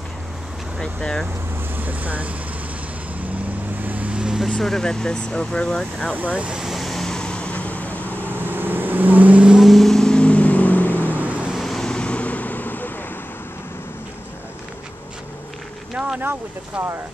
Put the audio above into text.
Right there, the sun. We're sort of at this overlook, outlook. No, not with the car.